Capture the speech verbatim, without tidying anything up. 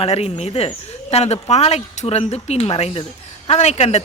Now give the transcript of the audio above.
மலரின் மீது தனது பாலை சுரந்து பின் மறைந்தது. அதனை கண்ட.